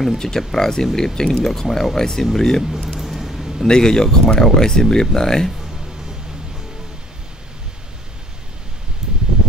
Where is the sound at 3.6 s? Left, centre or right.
Centre.